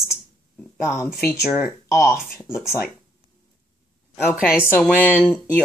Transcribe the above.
feature off, it looks like. Okay, so when you